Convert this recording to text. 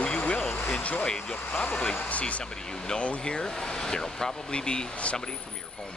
You will enjoy, and you'll probably see somebody you know here. There'll probably be somebody from your home.